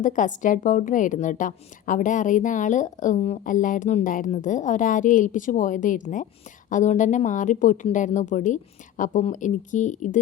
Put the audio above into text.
അത് custard powder ആയിരുന്നു കേട്ടോ. അവിടെ അറിയുന്ന ആൾ അല്ലായിരുന്നു ഉണ്ടായിരുന്നത്, അവരാരും ഏൽപ്പിച്ച് പോയതായിരുന്നേ. അതുകൊണ്ട് തന്നെ മാറിപ്പോയിട്ടുണ്ടായിരുന്നു പൊടി. അപ്പം എനിക്ക് ഇത്.